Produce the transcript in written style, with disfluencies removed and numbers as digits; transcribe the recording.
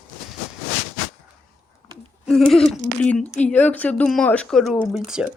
Блін, і як ця домашка робиться?